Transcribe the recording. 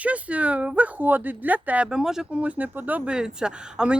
Щось виходить для тебе, може, комусь не подобається, а мені.